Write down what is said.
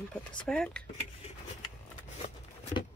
Put this back.